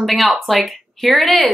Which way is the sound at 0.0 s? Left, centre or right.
Centre.